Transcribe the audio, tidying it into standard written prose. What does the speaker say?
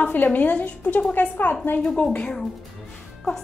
Uma filha menina, a gente podia colocar esse quadro, né? You Go Girl. Gosto.